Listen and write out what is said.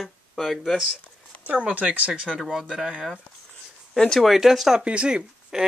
Like this Thermaltake 600 watt that I have, into a desktop PC.